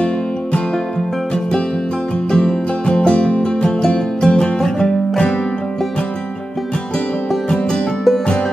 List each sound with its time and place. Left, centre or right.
2.3 s music: centre
7.4 s music: left